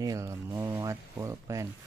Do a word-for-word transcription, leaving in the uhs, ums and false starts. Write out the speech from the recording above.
Muat pulpen.